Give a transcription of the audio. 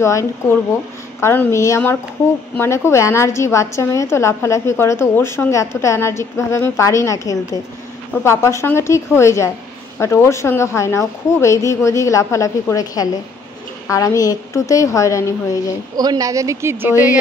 Joint করব, কারণ মেয়ে আমার খুব মানে খুব এনার্জি, বাচ্চা মেয়ে তো লাফালাফি করে, তো ওর সঙ্গে এতটা এনার্জিকভাবে আমি পারি না খেলতে। ওর পাপার সঙ্গে ঠিক হয়ে যায়, বাট ওর সঙ্গে হয় না। ও খুব এইদিক ওদিক লাফালাফি করে খেলে, আর আমি একটুতেই হয়রানি হয়ে যাই। ও না জানি কি তো এই।